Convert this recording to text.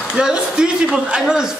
Yeah, just these people. I know this.